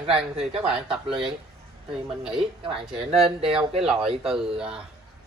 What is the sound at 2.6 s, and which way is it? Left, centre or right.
Speech, centre.